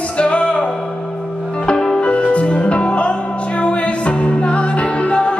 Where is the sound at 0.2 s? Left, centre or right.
Left.